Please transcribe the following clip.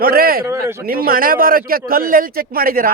ನೋಡ್ರಿ, ನಿಮ್ಮ ಹಣೆ ಬರಕ್ಕೆ ಕಲ್ಲು ಎಲ್ಲಿ ಚೆಕ್ ಮಾಡಿದೀರಾ?